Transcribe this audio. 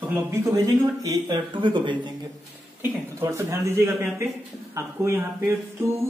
तो हम अब बी को भेजेंगे और ए 2a को भेज देंगे, ठीक है। तो थोड़ा सा ध्यान दीजिएगा आप यहाँ पे, आपको यहाँ पे 2